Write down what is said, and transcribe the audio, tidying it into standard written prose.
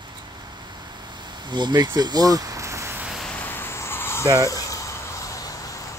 And what makes it worse, that